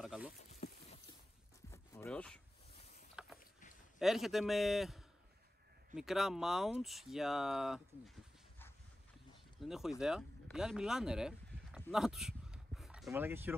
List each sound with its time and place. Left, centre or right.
0.0 s a sound: centre
0.4 s boat: left
1.7 s zipper: centre
3.2 s mechanisms: centre
4.0 s speech: centre
9.6 s speech: centre